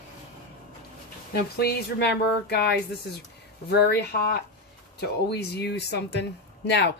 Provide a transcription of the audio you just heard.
Now, please remember, guys, this is very hot to always use something. Now,